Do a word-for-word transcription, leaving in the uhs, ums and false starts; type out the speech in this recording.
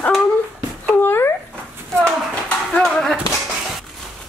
Um, hello? Oh, oh.